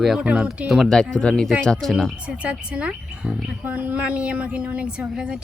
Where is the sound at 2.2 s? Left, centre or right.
Centre.